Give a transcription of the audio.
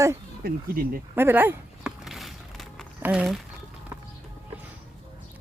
เป็นขี้ดินดิ ไม่เป็นไร เออ